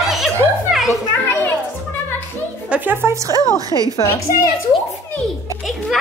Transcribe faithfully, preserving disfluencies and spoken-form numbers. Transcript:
Ik hoef niet, maar hij heeft het gewoon aan mij gegeven. Heb jij vijftig euro gegeven? Ik zei het hoeft niet. Ik